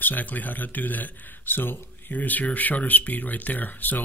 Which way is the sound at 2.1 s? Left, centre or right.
Left.